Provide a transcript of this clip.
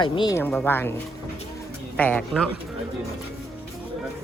มีอย่างบานแปลกเนาะ